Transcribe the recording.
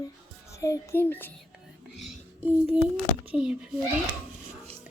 Sevdiğim için yapıyorum. İyiliğiniz için yapıyorum.